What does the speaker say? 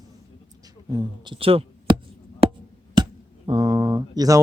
좋죠? 이상.